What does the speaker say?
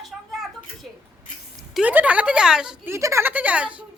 সঙ্গে এত কিসের? তুই তো ঢালাতে যাস, তুই তো ঢালাতে যাস।